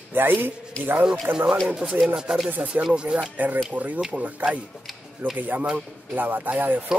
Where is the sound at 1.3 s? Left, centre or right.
Right.